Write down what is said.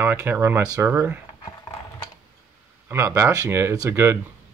Now I can't run my server? I'm not bashing it. It's a good